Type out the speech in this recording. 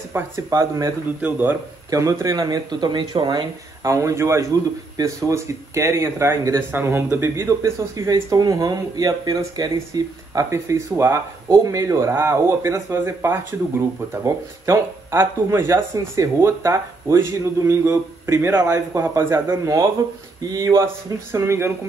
Participar do Método Teodoro, que é o meu treinamento totalmente online, aonde eu ajudo pessoas que querem entrar, ingressar no ramo da bebida, ou pessoas que já estão no ramo e apenas querem se aperfeiçoar, ou melhorar, ou apenas fazer parte do grupo, tá bom? Então, a turma já se encerrou, tá? Hoje, no domingo, eu primeira live com a rapaziada nova, e o assunto, se eu não me engano,